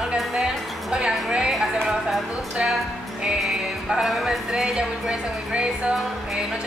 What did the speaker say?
Morgan, Dorian Gray, Así hablaba Zaratustra, Bajo la misma estrella, Will Grayson, Will Grayson, Noche.